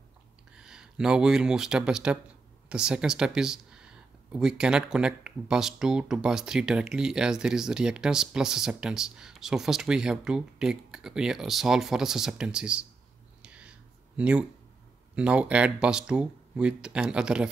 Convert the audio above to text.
Now we will move step by step. The second step is we cannot connect bus 2 to bus 3 directly as there is reactance plus susceptance. So first we have to solve for the susceptances. Now add bus 2 with another reference.